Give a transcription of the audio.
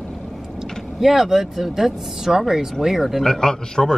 Yeah, but that strawberry's weird, isn't it? Strawberry.